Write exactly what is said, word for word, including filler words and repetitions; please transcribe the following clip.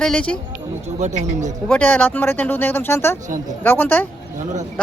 राहिल्याची? उबाटे आणून द्यायचं. उभट्या लात मारायचं, एकदम शांत. शांत. गाव कोणतं आहे? धानुरा.